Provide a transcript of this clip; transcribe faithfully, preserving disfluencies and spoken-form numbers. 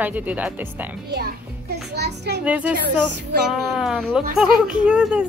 Try to do that this time. Yeah, because last time This is so swimming. Fun. Look how cute this